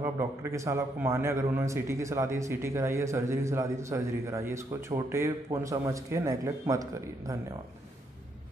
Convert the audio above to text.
आप डॉक्टर की सलाह को माने, अगर उन्होंने सीटी की सलाह दी सीटी कराइए, सर्जरी की सलाह दी तो सर्जरी कराइए। इसको छोटे पुन समझ के नेगलेक्ट मत करिए। धन्यवाद।